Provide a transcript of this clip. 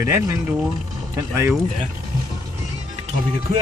Et andet vindue den vej ud. Ja. Jeg tror, vi kan køre.